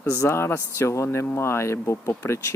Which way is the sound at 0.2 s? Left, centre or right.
Left.